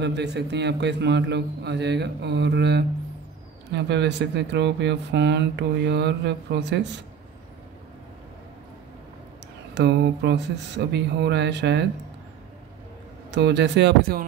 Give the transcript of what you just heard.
आप देख सकते हैं आपका स्मार्ट लॉक आ जाएगा। और यहाँ पे देख सकते हैं crop your phone to your process, तो प्रोसेस अभी हो रहा है शायद। तो जैसे आप इसे ऑन